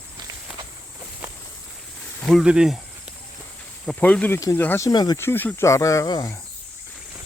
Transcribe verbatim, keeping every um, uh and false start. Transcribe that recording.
벌들이, 벌들이 이렇게 이제 하시면서 키우실 줄 알아야.